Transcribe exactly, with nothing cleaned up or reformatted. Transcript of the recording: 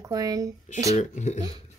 Corn. Shirt.